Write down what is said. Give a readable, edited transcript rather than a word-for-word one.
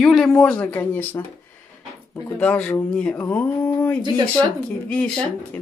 Юле можно, конечно. Ну куда же мне? Ой, вишенки, вишенки.